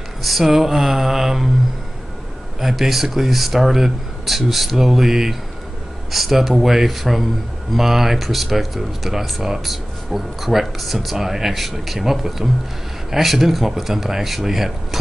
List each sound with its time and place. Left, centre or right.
0.2 s speech: centre
2.6 s speech: centre